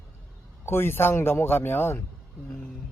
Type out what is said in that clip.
그 이상 넘어가면